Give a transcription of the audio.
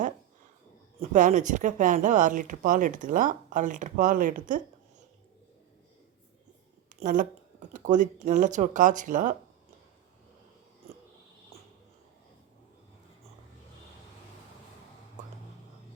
Fan வச்சுருக்கேன். ஃபேனில் 1/2 litre பால் எடுத்துக்கலாம். 1/2 litre பால் எடுத்து நல்லா காய்ச்சிக்கலாம்.